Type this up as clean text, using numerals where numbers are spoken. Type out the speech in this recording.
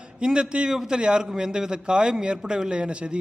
இந்த தீ விபத்தில் யாருக்கும் எந்தவித காயம் ஏற்படவில்லை என செய்தி.